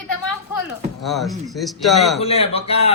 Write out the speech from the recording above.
તમે આમ ખોલો. હા, સિસ્ટમ. ખુલે બકા.